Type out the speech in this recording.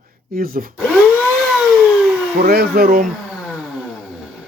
Із фрезером.